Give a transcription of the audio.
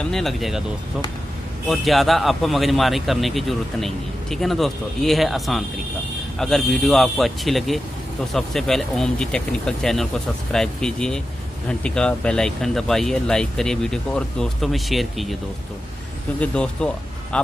चलने लग जाएगा दोस्तों, और ज़्यादा आपको मगजमारी करने की ज़रूरत नहीं है, ठीक है ना दोस्तों। ये है आसान तरीका। अगर वीडियो आपको अच्छी लगे तो सबसे पहले ओम जी टेक्निकल चैनल को सब्सक्राइब कीजिए, घंटी का बेल आइकन दबाइए, लाइक करिए वीडियो को और दोस्तों में शेयर कीजिए दोस्तों, क्योंकि दोस्तों आप।